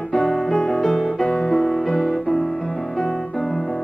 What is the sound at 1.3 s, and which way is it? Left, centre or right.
Music, centre.